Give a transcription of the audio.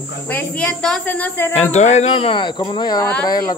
Pues sí, entonces no cerramos. Entonces, Norma, ¿cómo no? Ya van a traer la